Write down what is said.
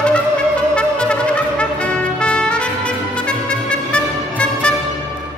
(no speech)